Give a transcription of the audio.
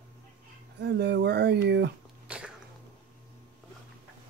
Hello, where are you?